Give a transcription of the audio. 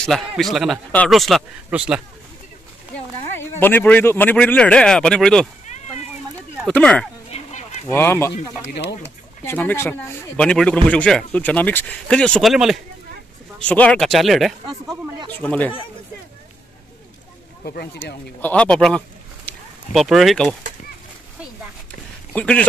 La, miss la kana. Rose la, Rose la. Pani puri tu, pani puri tu ler de, pani puri tu. Tumar. Wah, ma. Chana mix. Pani puri tu kurum use. Tu chana mix. Kaji suka le male. Suka har kacha ler de. Suka male. Paprang hi kabo. Kuji.